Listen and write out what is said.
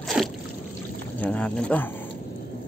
Ayan natin to.